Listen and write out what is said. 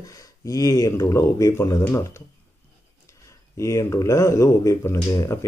EAN ரூலை obey பண்ணுதுன்னு அர்த்தம். இஏஎன் ரூலை இது ஒபே பண்ணுது. அப்போ.